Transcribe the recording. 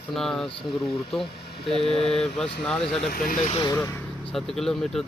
اپنا سنگرور توں تے بس نال ہی ساڈا پنڈ ہے اک ہور 7 کلومیٹر۔